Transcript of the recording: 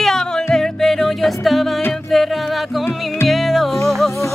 Volver, pero yo estaba encerrada con mi miedo.